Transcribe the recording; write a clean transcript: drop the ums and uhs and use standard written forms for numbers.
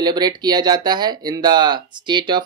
Celebrate किया जाता है in the state of.